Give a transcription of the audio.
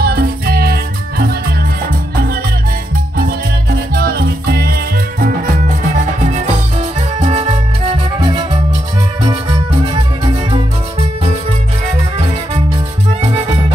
Todo mi ser, apodérate, apodérate, apodérate de todo mi ser.